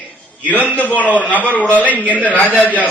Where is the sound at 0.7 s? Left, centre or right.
Left.